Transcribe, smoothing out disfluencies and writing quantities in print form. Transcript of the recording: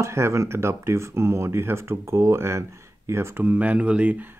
Have an adaptive mode. You have to go and you have to manually